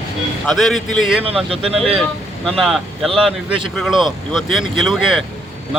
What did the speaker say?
ಅದೇ ರೀತಿಲಿ ಏನು ನನ್ನ ಜೊತೆಯಲ್ಲಿ ನನ್ನ ಎಲ್ಲ ನಿರ್ದೇಶಕರುಗಳು ಇವತ್ತೇನು ಗೆಲುವಿಗೆ.